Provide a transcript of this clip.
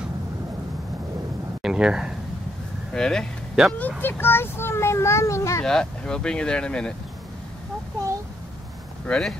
In here. Ready? Yep. I need to go see my mommy now. Yeah, we'll bring you there in a minute. Okay. Ready?